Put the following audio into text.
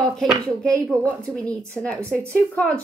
Archangel Gabriel, what do we need to know? So two cards.